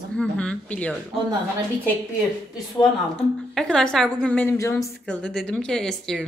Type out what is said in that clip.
Hı hı, biliyorum. Ondan sonra bir tek bir soğan aldım. Arkadaşlar bugün benim canım sıkıldı. Dedim ki eski evim.